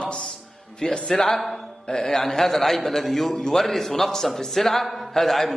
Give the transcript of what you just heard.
نقص في السلعة، يعني هذا العيب الذي يورث نقصا في السلعة هذا عيب.